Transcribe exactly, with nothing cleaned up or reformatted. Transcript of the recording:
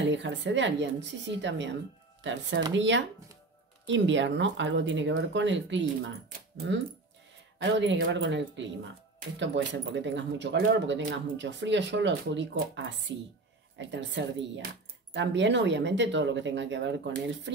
Alejarse de alguien. Sí, sí, también. Tercer día, invierno, algo tiene que ver con el clima. ¿Mm? Algo tiene que ver con el clima. Esto puede ser porque tengas mucho calor, porque tengas mucho frío. Yo lo adjudico así, el tercer día. También, obviamente, todo lo que tenga que ver con el frío.